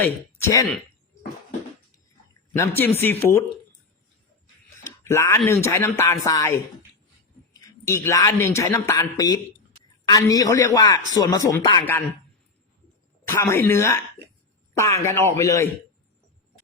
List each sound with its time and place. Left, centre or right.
0.0 s speech: centre
2.5 s speech: centre
4.8 s a sound: centre
5.4 s speech: centre
7.9 s speech: centre
13.2 s speech: centre